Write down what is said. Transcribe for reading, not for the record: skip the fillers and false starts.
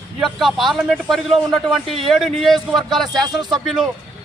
ఈ యొక్క పార్లమెంటు పరిధిలో ఉన్నటువంటి 7 నియోజకవర్గాల శాసనసభ్యులు.